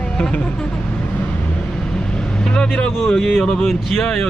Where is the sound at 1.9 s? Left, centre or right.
Left.